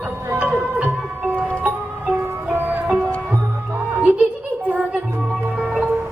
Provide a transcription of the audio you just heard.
ยินดีที่ได้เจอกัน